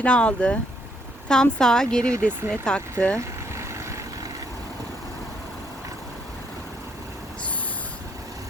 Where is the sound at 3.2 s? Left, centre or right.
Right.